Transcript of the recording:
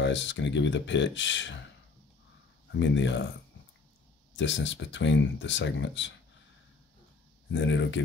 It's going to give you the pitch. I mean the distance between the segments. And then it'll give